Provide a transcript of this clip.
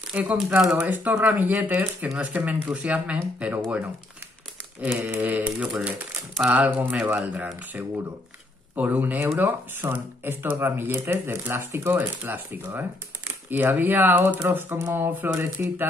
He comprado estos ramilletes, que no es que me entusiasmen, pero bueno, yo creo que para algo me valdrán, seguro. Por 1 euro son estos ramilletes de plástico, es plástico, ¿eh? Y había otros como florecitas.